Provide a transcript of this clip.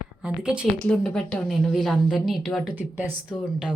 అందుకే చేతులు ఉండబెట్టావు నేను, వీళ్ళందరినీ ఇటు అటు తిప్పేస్తూ ఉంటావు.